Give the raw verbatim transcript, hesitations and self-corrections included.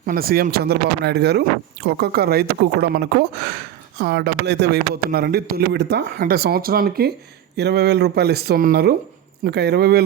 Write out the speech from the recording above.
మన సీఎం చంద్రబాబు నాయుడు గారు ఒక్కొక్క రైతుకు కూడా మనకు డబ్బులు అయితే వేయబోతున్నారండి. తొలి విడత అంటే సంవత్సరానికి ఇరవై వేల రూపాయలు ఇస్తామన్నారు. ఇంకా ఇరవై వేల.